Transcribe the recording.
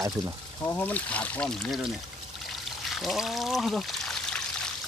ายพุ่นน่ะ เพราะมันขาดความนี่ตัวนี้ โอ้โห